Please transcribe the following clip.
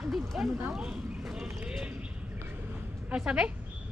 Ano daw? Ay, sabi?